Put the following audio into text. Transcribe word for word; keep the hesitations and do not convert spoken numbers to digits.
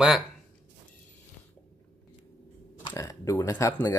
มาก ดูนะครับหนึ่ง